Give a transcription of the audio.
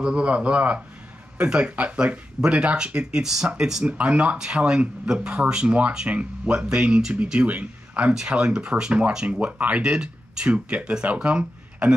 Blah, blah, blah, blah. It's like, but it actually, it's, I'm not telling the person watching what they need to be doing. I'm telling the person watching what I did to get this outcome. And then